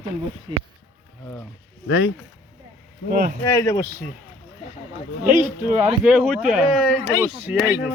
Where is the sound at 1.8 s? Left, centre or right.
Left.